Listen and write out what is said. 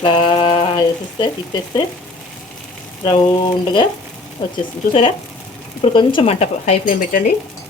ఇట్లా వేసేస్తే తిప్పేస్తే రౌండ్గా వచ్చేస్తుంది. చూసారా? ఇప్పుడు కొంచెం మంట హై ఫ్లేమ్ పెట్టండి.